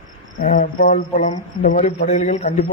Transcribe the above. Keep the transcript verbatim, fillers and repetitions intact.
பால், பழம் இந்த மாதிரி படையல்கள் கண்டிப்பாக.